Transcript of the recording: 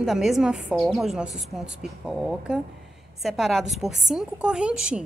Da mesma forma, os nossos pontos pipoca, separados por 5 correntinhas.